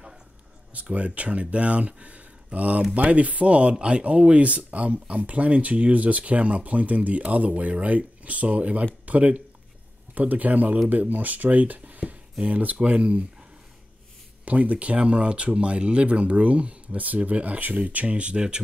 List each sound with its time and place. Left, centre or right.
0.7 s speech: right
14.4 s speech: right